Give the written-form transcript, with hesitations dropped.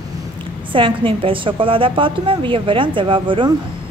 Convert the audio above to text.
Սրանք նույնպես շոկոլադապատում եմ և վրան ձևավորում։